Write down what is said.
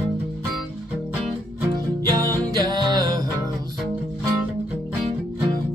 Young girls.